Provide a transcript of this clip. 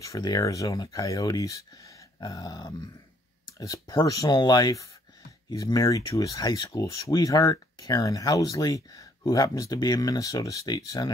For the Arizona Coyotes. His personal life, he's married to his high school sweetheart, Karen Housley, who happens to be a Minnesota state senator.